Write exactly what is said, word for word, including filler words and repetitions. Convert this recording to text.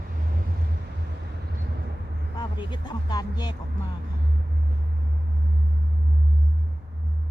ป้าวรีก็ทำการแยกออกมาค่ะ